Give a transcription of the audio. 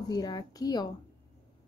Virar aqui, ó.